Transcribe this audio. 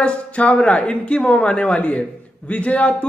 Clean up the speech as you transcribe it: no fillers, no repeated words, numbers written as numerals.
छावरा, इनकी मॉम आने वाली है। विजया।